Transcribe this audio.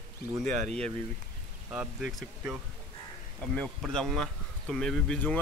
बूंदें आ रही है अभी भी, आप देख सकते हो। अब मैं ऊपर जाऊंगा तो मैं भी भीजूंगा।